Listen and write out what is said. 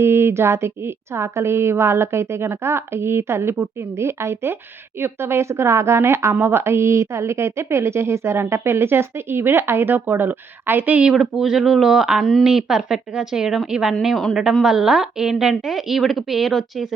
జాతికి చాకలి వాళ్ళకైతే గనక ఈ తల్లి పుట్టింది. అయితే యుక్త వయసుకు రాగానే ఈ తల్లికైతే పెళ్లి చేసేసారంట. పెళ్లి చేస్తే ఈవిడ ఐదో కోడలు. అయితే ఈవిడ పూజలలో అన్నీ పర్ఫెక్ట్గా చేయడం ఇవన్నీ ఉండటం వల్ల ఏంటంటే ఈవిడకి పేరు వచ్చేసి.